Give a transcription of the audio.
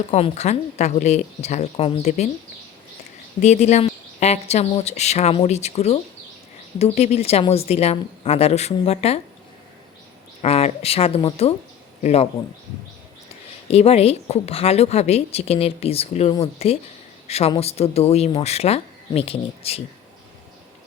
কম খান তাহলে ঝাল কম দেবেন। দিয়ে দিলাম 1 চামচ মরিচ গুঁড়ো, 2 টেবিল চামচ দিলাম আদা রসুন বাটা আর স্বাদ মতো লবণ। এবারে খুব ভালোভাবে চিকেনের পিসগুলোর মধ্যে সমস্ত দই মশলা মেখে নিচ্ছি।